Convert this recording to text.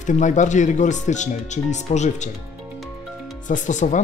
W tym najbardziej rygorystycznej, czyli spożywczej. Zastosowane